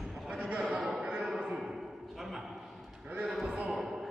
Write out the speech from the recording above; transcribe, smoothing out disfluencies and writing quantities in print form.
Обходи удар, колено просунь. Шығарма. Колено просовывай.